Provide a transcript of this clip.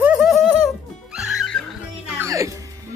Thank you, Inang.